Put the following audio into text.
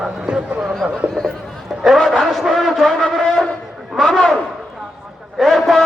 এবার ধানুষপুরের জয়নগরের মামুন। এরপর।